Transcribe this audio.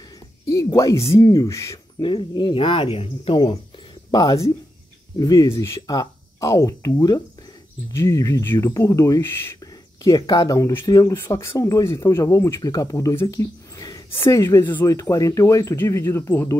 Iguaizinhos, né? Em área. Então, ó, base vezes a altura dividido por 2, que é cada um dos triângulos, só que são dois, então já vou multiplicar por 2 aqui. 6 vezes 8, 48, dividido por 2,